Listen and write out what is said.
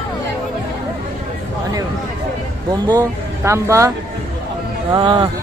अनि बोम्बो, ताम्बा।